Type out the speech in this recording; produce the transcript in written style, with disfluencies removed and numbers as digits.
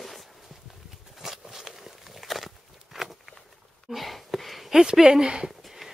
It's been